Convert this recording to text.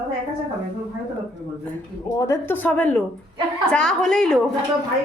একা চা খাবে, তোর ভাই তো রক্ষা করবে। ওদের তো সবের লোক, চা হলেই লোক। ভাই।